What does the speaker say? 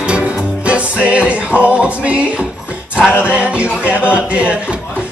This city holds me tighter than you ever did.